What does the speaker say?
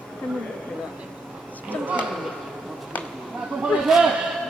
10점.